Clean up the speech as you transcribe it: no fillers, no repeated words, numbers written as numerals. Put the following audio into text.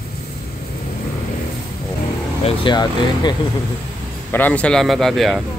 Ayan si ate. Maraming salamat, ate, ah.